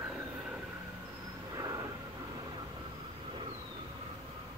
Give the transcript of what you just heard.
(no speech)